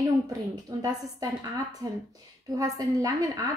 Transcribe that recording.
Bringt. Und das ist dein Atem. Du hast einen langen Atem.